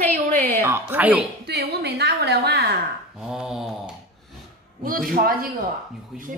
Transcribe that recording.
还有嘞。啊，还有。对，我没拿过来玩。哦。我都挑了几个。你回去。